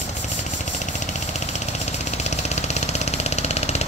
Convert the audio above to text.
(no speech)